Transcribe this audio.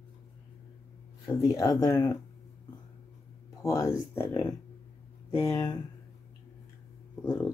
For the other paws that are there, little.